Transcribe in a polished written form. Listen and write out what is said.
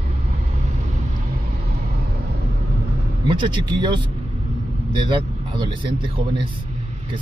Muchos chiquillos de edad adolescente, jóvenes, que